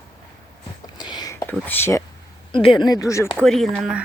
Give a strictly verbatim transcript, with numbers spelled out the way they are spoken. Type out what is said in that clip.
Тут ще де не дуже вкорінена.